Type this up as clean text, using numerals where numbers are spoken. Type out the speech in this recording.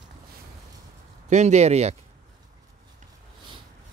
Tündériek.